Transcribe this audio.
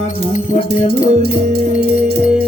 પટેલું.